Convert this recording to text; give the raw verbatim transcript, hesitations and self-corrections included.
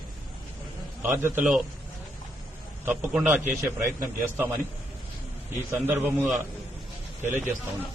బాధ్యతలో తప్పకుండా చేసే ప్రయత్నం చేస్తామని ఈ సందర్భముగా తెలియజేస్తా ఉన్నాం.